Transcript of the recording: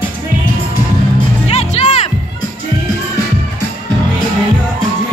Yeah, Jeff!